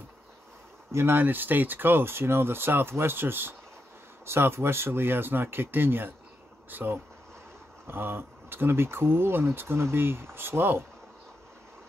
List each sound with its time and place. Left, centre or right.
0.9 s speech: right